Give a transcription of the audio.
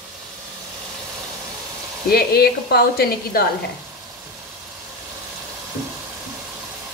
ये एक पाव चने की दाल है।